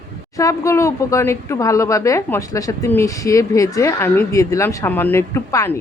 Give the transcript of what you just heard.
সবগুলো উপকরণ একটু ভালোভাবে মশলার সাথে মিশিয়ে ভেজে আমি দিয়ে দিলাম সামান্য একটু পানি।